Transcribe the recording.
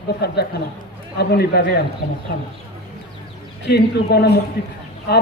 Bwtharjak khana, aboni bagwi ang khoma sano. Kintu gonomukti.